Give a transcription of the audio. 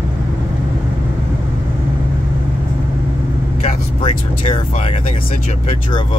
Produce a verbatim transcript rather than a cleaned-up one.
God, those brakes were terrifying. I think I sent you a picture of